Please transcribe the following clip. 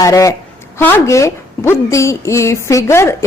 ಹಾಗೆ ಬುದ್ಧಿ, ಈ ಫಿಗರ್.